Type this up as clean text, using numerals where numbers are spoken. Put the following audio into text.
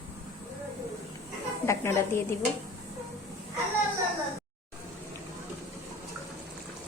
ঢাকনাটা দিয়ে দিব।